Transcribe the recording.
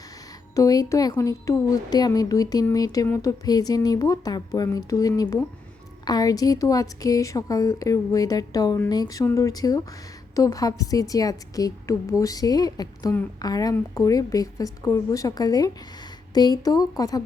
তো এই তো এখন একটু উল্টে আমি 2-3 মিনিটের মতো ভেজে নিব, তারপর আমি তুলে নিব। আর যেহেতু আজকে সকালের ওয়েদারটা অনেক সুন্দর ছিল, তো ভাবছি যে আজকে একটু বসে একদম আরাম করে ব্রেকফাস্ট করব সকালের। তো এই তো কথা।